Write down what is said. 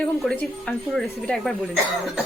এরকম করেছি আমি পুরো রেসিপিটা একবার বলে দিই।